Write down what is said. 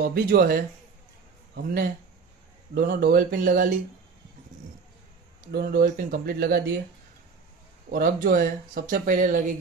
अभी जो है हमने दोनों डोवेल पिन लगा ली, दोनों dowel pin complete लगा दिए। और अब जो है सबसे पहले लगेगी।